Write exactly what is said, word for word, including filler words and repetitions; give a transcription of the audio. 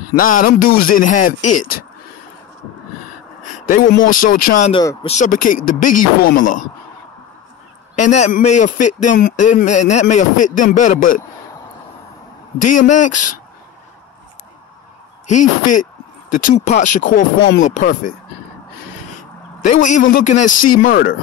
Nah, them dudes didn't have it. They were more so trying to reciprocate the Biggie formula. And that may have fit them, and that may have fit them better, but D M X, he fit the Tupac Shakur formula perfect. They were even looking at C Murder.